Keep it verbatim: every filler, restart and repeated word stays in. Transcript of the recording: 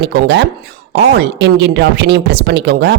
பண்ணிக்கோங்க. ஆல் என்கின்ற ஆப்ஷனையும் ப்ரெஸ் பண்ணிக்கோங்க.